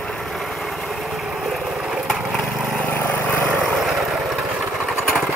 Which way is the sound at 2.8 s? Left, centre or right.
Left.